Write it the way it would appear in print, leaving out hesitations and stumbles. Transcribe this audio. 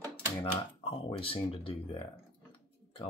And I always seem to do that.